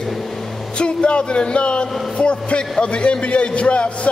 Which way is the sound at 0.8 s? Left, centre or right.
Left.